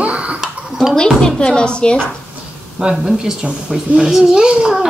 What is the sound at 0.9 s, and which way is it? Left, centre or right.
Speech, centre.